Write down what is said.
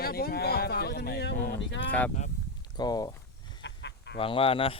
ครับผมก็ฝากไว้เท่านี้ครับผมสวัสดีครับ ครับ ก็หวังว่านะ